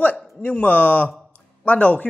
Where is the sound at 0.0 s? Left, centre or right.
Left.